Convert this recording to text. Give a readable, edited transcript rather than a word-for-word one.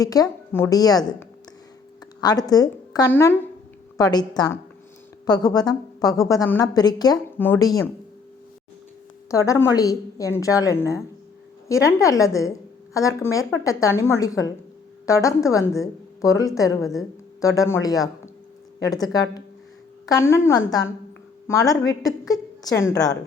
பிரிக்க முடியாது. அடுத்து கண்ணன் படித்தான். பகுபதம். பகுபதம்னா பிரிக்க முடியும். தொடர்மொழி என்றால் என்ன? இரண்டு அல்லது அதற்கு மேற்பட்ட தனிமொழிகள் தொடர்ந்து வந்து பொருள் தருவது தொடர்மொழியாகும். எடுத்துக்காட்டு: கண்ணன் வந்தான், மலர் வீட்டுக்குச் சென்றாள்.